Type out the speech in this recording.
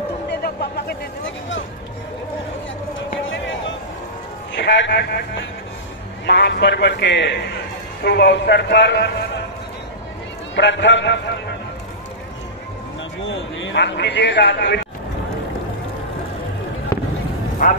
तुम दे दो, पापा के दे दो। छठ महापर्व के शुभ अवसर पर प्रथम, माफ कीजिएगा।